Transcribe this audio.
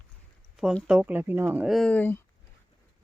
ฝนตกแล้วพี่น้องเอ้ย